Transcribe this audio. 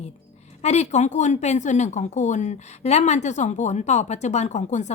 อดีตของคุณเป็นส่วนหนึ่งของคุณ และมันจะส่งผลต่อปัจจุบันของคุณเส